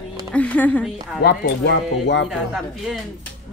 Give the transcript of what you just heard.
Guapo, guapo, guapo. También.